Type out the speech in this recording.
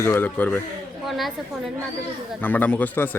যোগাযোগ করবে? ফোন আছে, ফোনের মাধ্যমে যোগাযোগ। নাম্বারটা মুখস্থ আছে?